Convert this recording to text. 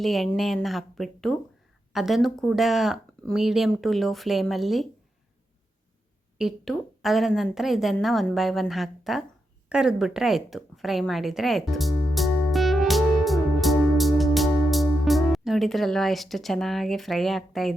ಎಣ್ಣೆಯನ್ನು ಹಾಕಿಬಿಟ್ಟು ಅದನ್ನು ಕೂಡ medium to low ಫ್ಲೇಮಲ್ಲಿ ಇಟ್ಟು ಅದರ ನಂತರ ಇದನ್ನು one by one ಹಾಕ್ತಾ ಕರಿದ್ಬಿಟ್ರೆ ಆಯಿತು, ಫ್ರೈ ಮಾಡಿದರೆ ಆಯಿತು. ನೋಡಿದ್ರಲ್ವ ಎಷ್ಟು ಚೆನ್ನಾಗಿ ಫ್ರೈ ಆಗ್ತಾಯಿದೆ.